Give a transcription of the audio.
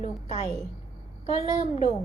นูไก่ ก็เริ่มโด่ง